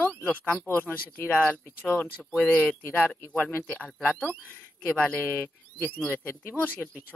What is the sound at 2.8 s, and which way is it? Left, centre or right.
Speech, left.